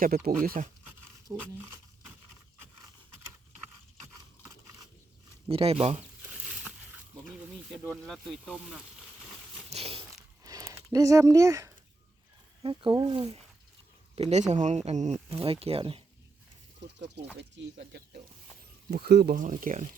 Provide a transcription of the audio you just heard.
จะไปปลูกอยู่ซะ ปลูกนี่ มีได้บ่ บ่มี บ่มี จะโดนละตุยต้มนะ ได้ซ้ำเนี่ย อ้าวโอ้ย เป็นได้สะห้องอันห้องไอ้แก้วนี่ ขุดกะปูไปจี่ก่อนจักโต บ่คือบ่ห้องไอ้แก้วนี่